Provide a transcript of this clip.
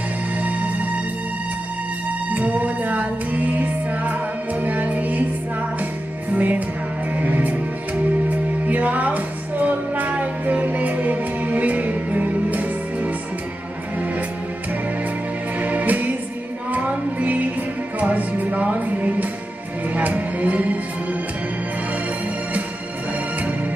Mona Lisa, Mona Lisa, Manhattan. You're also like the lady with the mystic smile. Is it only 'cause you're lonely they have made you?